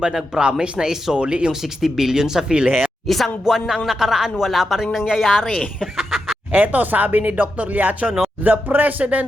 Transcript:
Ba nag-promise na isoli yung 60 billion sa PhilHealth? Isang buwan na ang nakaraan, wala pa rin nangyayari. Eto, sabi ni Dr. Leachon, no? The President